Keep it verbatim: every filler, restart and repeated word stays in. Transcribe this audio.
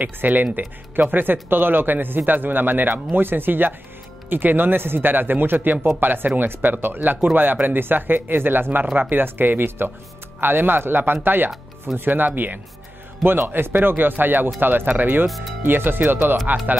Excelente, que ofrece todo lo que necesitas de una manera muy sencilla y que no necesitarás de mucho tiempo para ser un experto. La curva de aprendizaje es de las más rápidas que he visto. Además, la pantalla funciona bien. Bueno, espero que os haya gustado esta review y eso ha sido todo. Hasta la